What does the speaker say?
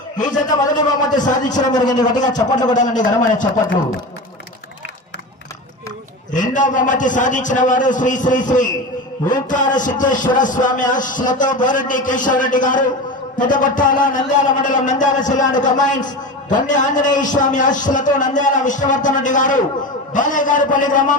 ఈ జత మొదటి బహుమతి సాధించడం జరిగింది. గట్టిగా చప్పట్లు కొట్టాలండి, ఘనమైన చప్పట్లు. రెండో బహుమతి సాధించిన వారు శ్రీ శ్రీ శ్రీ ఓంకార సిద్ధేశ్వర స్వామి ఆశీస్సులతో బోరెడ్డి కేశవరెడ్డి గారు, పెద్దకొట్టాల, నంద్యాల మండలం, నంద్యాల జిల్లా కంబైన్స్. గన్ని ఆంజనేయ స్వామి ఆశీస్సులతో నంద్యాల విష్ణువర్ధన్ రెడ్డి గారు, బాలయ్య గారిపల్లి గ్రామం.